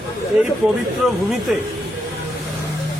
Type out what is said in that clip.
এই পবিত্র ভূমিতে।